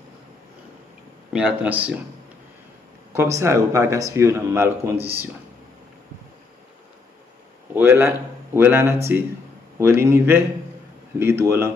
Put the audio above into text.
Men atansyon, kòb sa yo pa gaspiye yo nan mal kondisyon. Ou wè lanati, ou wè linivè, li dwòl anpil.